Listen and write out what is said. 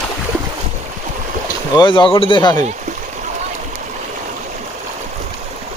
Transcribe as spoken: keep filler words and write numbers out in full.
ওই জগটি দেখাই।